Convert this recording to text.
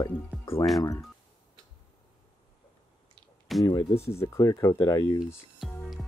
Glamour. Anyway, this is the clear coat that I use.